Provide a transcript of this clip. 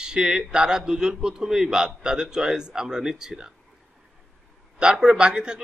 তারা দুজন প্রথমেই বাদ, তাদের চয়েস আমরা নিচ্ছি না। তারপরে বাকি থাকলো।